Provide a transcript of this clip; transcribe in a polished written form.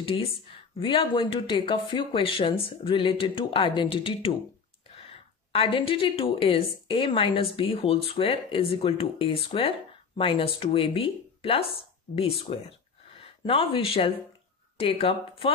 We are going to take a few questions related to identity 2. Identity 2 is a minus b whole square is equal to a square minus 2ab plus b square. Now we shall take up first.